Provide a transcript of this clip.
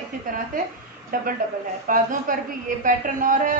इसी तरह से डबल डबल है। बाजुओं पर भी ये पैटर्न और है।